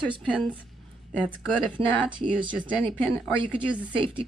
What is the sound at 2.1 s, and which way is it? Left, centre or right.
Speech, right.